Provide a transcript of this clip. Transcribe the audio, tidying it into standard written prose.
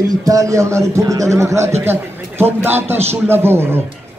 L'Italia è una repubblica democratica fondata sul lavoro.